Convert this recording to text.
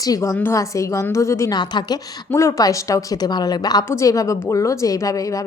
গন্ধ আছে, এই গন্ধ যদি না থাকে মূলোর পায়েসটাও খেতে ভালো লাগবে। আপু যে এইভাবে বললো যে এইভাবে এইভাবে।